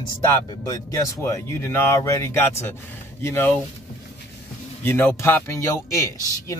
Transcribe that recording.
Stop it. But guess what? You done already got to, you know, popping your ish. You